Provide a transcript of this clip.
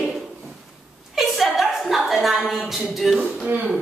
He said, there's nothing I need to do.